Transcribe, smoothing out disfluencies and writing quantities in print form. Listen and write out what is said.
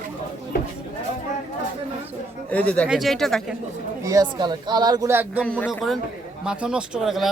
এই যে দেখেন, এই যে এটা দেখেন, পিঁয়াজ কালার, কালারগুলো একদম মনে করেন মাথা নষ্ট করা কালার।